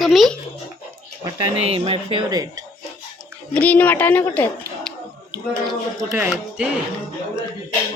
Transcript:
तुम्ही? वाटाणे, माय favourite. Green वाटाणे कुठे आहेत? कुठे आहेत ते?